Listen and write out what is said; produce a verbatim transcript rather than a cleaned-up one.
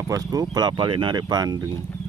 Bosku, bolak-balik narik bandeng.